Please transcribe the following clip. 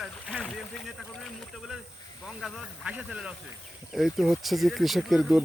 এই তো হচ্ছে যে কৃষকের।